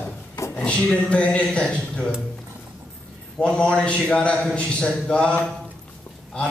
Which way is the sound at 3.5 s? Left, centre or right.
Centre.